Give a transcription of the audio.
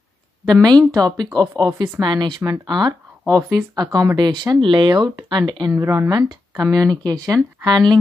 The main topic of office management are office accommodation, layout and environment, communication, handling.